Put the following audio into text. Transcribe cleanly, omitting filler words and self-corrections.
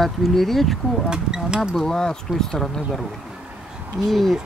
Отвели речку, она была с той стороны дороги. И